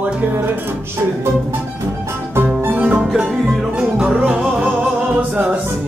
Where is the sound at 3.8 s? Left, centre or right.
Centre.